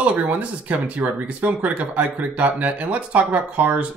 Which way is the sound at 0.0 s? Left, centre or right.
Centre.